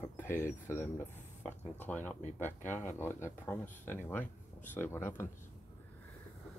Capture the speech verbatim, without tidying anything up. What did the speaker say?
Prepared for them to fucking clean up my backyard like they promised. Anyway, we'll see what happens.